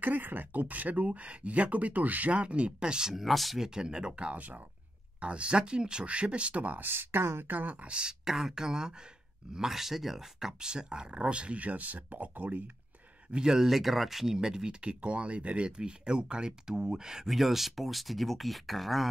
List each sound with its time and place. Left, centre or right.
0.0 s speech: right; by 3.2 s centre
3.2 s speech: centre
3.5 s speech: centre
4.1 s speech: right
6.8 s speech: right
7.4 s speech: right
8.1 s speech: centre
10.6 s speech: right
13.4 s speech: centre
14.8 s speech: right
17.3 s speech: centre